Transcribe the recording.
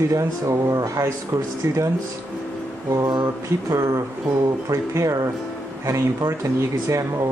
Students or high school students or people who prepare an important exam.